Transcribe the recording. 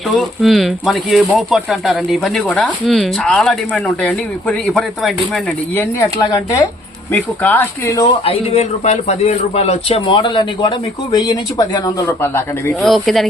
మనకి మోపట్టు అంటారండి. ఇవన్నీ కూడా చాలా డిమాండ్ ఉంటాయండి, విపరీతమైన డిమాండ్ అండి. ఇవన్నీ ఎట్లాగంటే మీకు కాస్ట్లీలో 5,000 రూపాయలు, 10,000 రూపాయలు వచ్చే మోడల్ అన్ని కూడా మీకు 1000 నుంచి 1500 రూపాయలు దాకా అండి వీటిలో. ఓకే, దానికి.